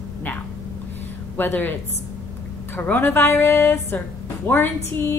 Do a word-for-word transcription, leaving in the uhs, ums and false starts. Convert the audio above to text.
Now, whether it's coronavirus or quarantine.